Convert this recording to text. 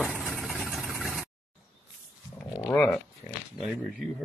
All right, friends and neighbors, you heard.